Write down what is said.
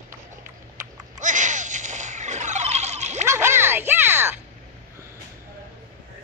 Yeah!